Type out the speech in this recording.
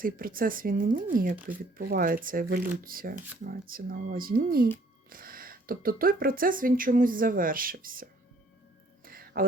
Цей процес, він і нині якби відбувається, еволюція мається на увазі? Ні. Тобто той процес, він чомусь завершився. Але